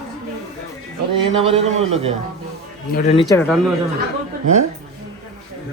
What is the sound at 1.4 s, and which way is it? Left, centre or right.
Speech, right.